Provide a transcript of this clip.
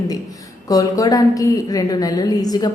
కోలుకోవడానికి 2 నెలలు ఈజీగా.